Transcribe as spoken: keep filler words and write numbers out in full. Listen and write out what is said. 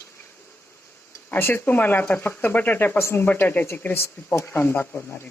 असेच तुम्हाला आता फक्त बटाट्यापासून बटाट्याचे क्रिस्पी पॉपकॉर्न दाखवणार आहे.